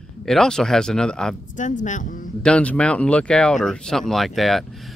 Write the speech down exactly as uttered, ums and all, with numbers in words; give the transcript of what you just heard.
It also has another... Uh, It's Dunn's Mountain. Dunn's Mountain Lookout or something like that.